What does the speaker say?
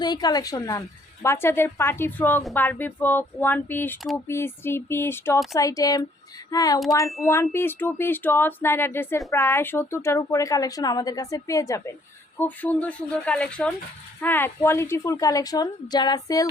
এই কালেকশন নেন। বাচ্চাদের party frock, Barbie frock, one piece, two piece, three piece, tops item, হ্যাঁ, one piece, two piece, tops, Naira ড্রেসের প্রায় 70টার উপরে কালেকশন আমাদের কাছে পেয়ে যাবেন। খুব সুন্দর সুন্দর কালেকশন, হ্যাঁ, কোয়ালিটিফুল কালেকশন। যারা সেল।